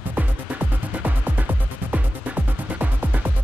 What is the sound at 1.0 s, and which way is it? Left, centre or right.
Music, right.